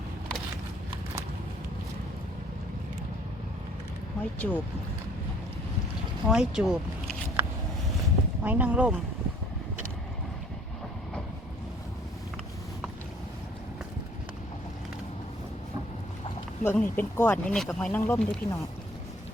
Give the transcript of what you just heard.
หอยจูบ หอยจูบ หอยนางรม เบิ่งนี่เป็นก้อนอยู่นี่กับหอยนางรมเด้อพี่น้อง